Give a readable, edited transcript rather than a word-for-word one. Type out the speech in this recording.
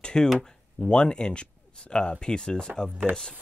2 1-inch pieces of this